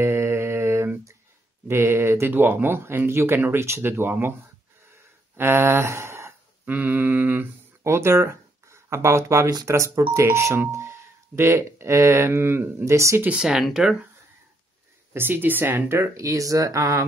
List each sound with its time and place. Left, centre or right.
0.0 s mantra: right
1.7 s speech: right
5.4 s a sound: right
6.6 s mantra: right
7.8 s speech: right
13.2 s speech: centre
15.1 s speech: right
16.3 s speech: right